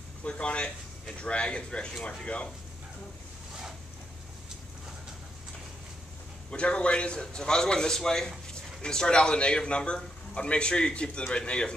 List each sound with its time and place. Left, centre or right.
0.2 s a man's voice: left
6.5 s a man's voice: left